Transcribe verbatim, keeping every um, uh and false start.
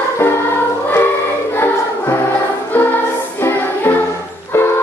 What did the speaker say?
When the world was still young.